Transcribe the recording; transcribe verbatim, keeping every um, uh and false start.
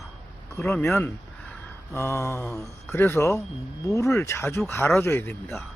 그러면 어, 그래서 물을 자주 갈아줘야 됩니다.